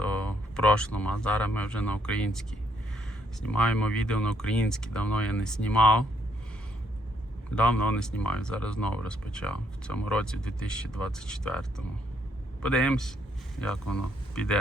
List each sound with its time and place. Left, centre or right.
0.0 s speech: centre
3.4 s speech: centre
7.5 s speech: centre
12.6 s speech: centre